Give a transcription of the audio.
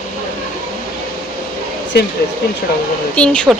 Same price 300 টাকা করে। 300।